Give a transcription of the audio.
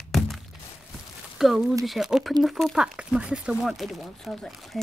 Gold. I opened the full pack because my sister wanted one, so I was like,